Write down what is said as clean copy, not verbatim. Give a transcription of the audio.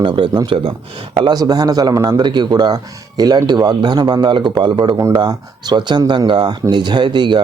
ప్రయత్నం చేద్దాం. అల్లాహ్ సుబ్హానాహు వతఆలా మనందరికీ కూడా ఇలాంటి వాగ్దాన బంధాలకు పాల్పడకుండా స్వచ్ఛందంగా, నిజాయితీగా.